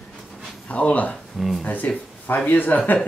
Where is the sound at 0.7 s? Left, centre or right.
Left.